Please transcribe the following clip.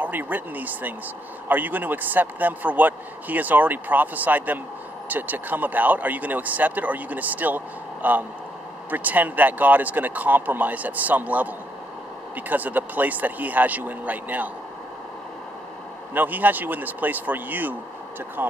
Already written these things. Are you going to accept them for what He has already prophesied them to come about? Are you going to accept it, or are you going to still pretend that God is going to compromise at some level because of the place that He has you in right now? No, He has you in this place for you to compromise.